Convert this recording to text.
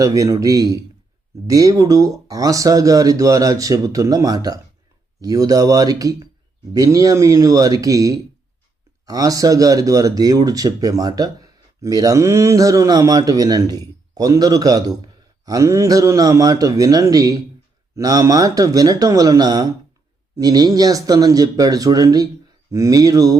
వినుడి. దేవుడు ఆసాగారి ద్వారా చెబుతున్న మాట. యూదావారికి బెన్యామీను వారికి ఆసాగారి ద్వారా దేవుడు చెప్పే మాట, మీరందరూ నా మాట వినండి. కొందరు కాదు, అందరూ నా మాట వినండి. నా మాట వినటం వలన నేనేం చేస్తానని చెప్పాడు చూడండి. మీరు.